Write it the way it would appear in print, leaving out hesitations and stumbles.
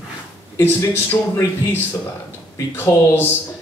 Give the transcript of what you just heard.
It's an extraordinary piece for that, because